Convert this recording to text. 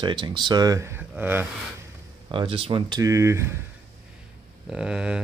So I just want to